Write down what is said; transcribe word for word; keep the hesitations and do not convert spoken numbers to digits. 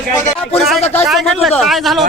पोलिसांचा काय संबंध होता? काय झालं?